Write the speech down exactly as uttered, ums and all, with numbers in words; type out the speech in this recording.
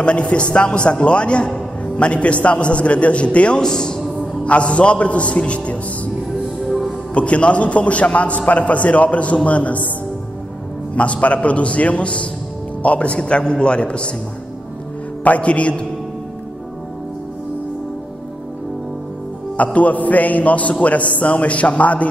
Manifestarmos a glória, manifestarmos as grandezas de Deus, as obras dos filhos de Deus. Porque nós não fomos chamados para fazer obras humanas, mas para produzirmos obras que tragam glória para o Senhor. Pai querido, a tua fé em nosso coração é chamada em